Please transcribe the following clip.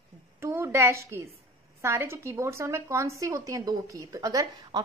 Two dash keys. सारे जो keyboards हैं उनमें कौन सी होती हैं दो की? तो अगर।